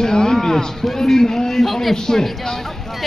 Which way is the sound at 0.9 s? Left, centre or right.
Centre.